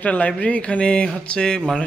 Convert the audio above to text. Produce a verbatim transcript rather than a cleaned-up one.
একটা লাইব্রেরি, এখানে হচ্ছে মানুষ।